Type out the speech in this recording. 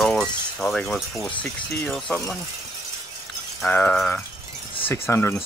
I think it was 460 or something. 600.